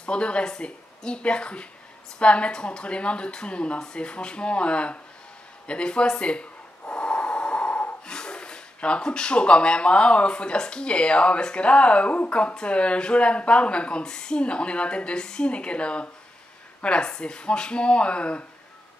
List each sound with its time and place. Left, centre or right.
0.0 s a woman's voice: left
6.8 s snort: left
16.8 s a woman's voice: centre